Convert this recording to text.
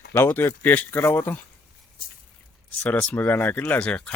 લાવો તો એક ટેસ્ટ કરાવો તો. સરસ મજાના કેટલા છે?